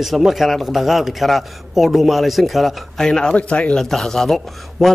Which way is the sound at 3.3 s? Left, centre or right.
Left.